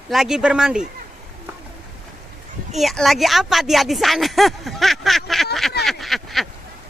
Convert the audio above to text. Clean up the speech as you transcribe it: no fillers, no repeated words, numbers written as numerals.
Lagi bermandi. Iya, lagi apa dia di sana?